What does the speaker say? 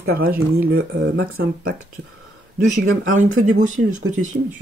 Mascara, j'ai mis le Max Impact de chez Glam. Alors il me fait des beaux cils de ce côté-ci, mais